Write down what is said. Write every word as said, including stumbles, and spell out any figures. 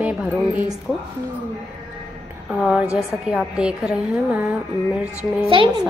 मैं भरूंगी इसको। और जैसा कि आप देख रहे हैं, मैं मिर्च में।